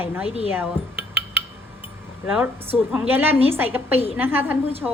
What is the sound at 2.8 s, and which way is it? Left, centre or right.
A woman's voice, centre.